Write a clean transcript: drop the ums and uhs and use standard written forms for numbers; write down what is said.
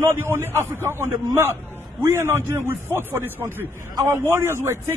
Not the only Africa on the map. We in Nigeria, we fought for this country. Our warriors were taken.